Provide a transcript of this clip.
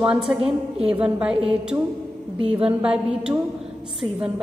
Once again, A1 by A2, B1 by B2, C1 by